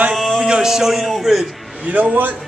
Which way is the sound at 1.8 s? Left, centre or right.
Right.